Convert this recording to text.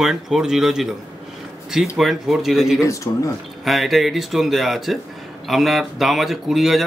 400, 3.400। Stone না? হ্যাঁ, এটা এডি স্টোন দেওয়া আছে। আপনার দাম আছে 20,000।